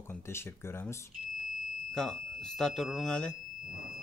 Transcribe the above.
Tekshirib ko'ramiz. Starter uring hali.